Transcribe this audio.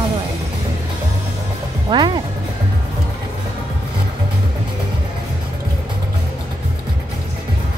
All the way. What?